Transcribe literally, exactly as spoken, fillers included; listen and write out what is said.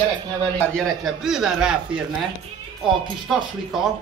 Gyereknevelés gyerekre bőven ráférne a kis taslika.